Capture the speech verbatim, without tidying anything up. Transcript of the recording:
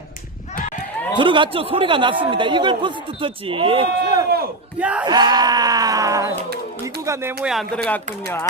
들어갔죠. 소리가 났습니다. 이걸 퍼스트 터치. 아, 이구가 네모에 안 들어갔군요.